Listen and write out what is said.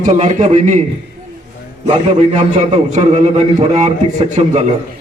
आमच्या लाडक्या बहिणी आमच्या आता हुशार झाल्यात आणि थोड्या आर्थिक सक्षम झाल्या.